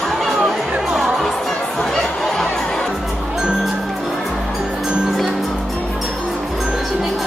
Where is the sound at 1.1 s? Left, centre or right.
Centre.